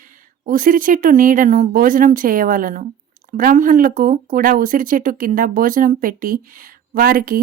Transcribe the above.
ఉసిరి చెట్టు నీడను భోజనం చేయవలెను. బ్రాహ్మణులకు కూడా ఉసిరి చెట్టు కింద భోజనం పెట్టి వారికి.